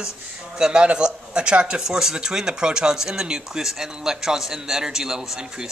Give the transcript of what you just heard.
The amount of attractive forces between the protons in the nucleus and electrons in the energy levels increases.